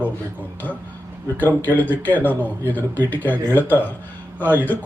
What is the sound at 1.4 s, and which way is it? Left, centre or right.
Speech, left.